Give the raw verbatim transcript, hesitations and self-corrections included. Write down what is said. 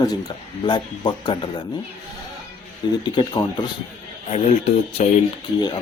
జింక, బ్లాక్ బక్ అంటారు దాన్ని. ఇది ticket counters, adult చైల్డ్కి.